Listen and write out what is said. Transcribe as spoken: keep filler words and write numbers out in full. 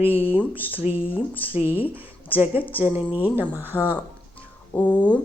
ಹ್ರೀಂ ಶ್ರೀಂ ಶ್ರೀ ಜಗಜ್ಜನನಿ ನಮಃ. ಓಂ.